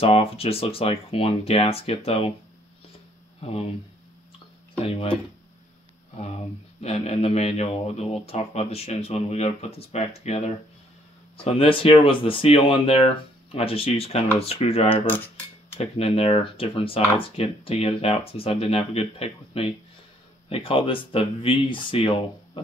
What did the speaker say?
Off. It just looks like one gasket though. Anyway, and the manual, we'll talk about the shims when we go to put this back together. So this here was the seal in there. I just used kind of a screwdriver, picking in there different sides to get it out since I didn't have a good pick with me. They call this the V seal.